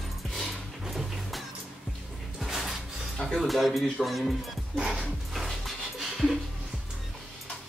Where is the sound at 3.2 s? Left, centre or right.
Centre.